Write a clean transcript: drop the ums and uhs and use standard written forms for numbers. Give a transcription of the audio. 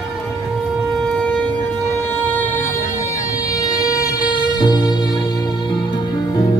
(no speech)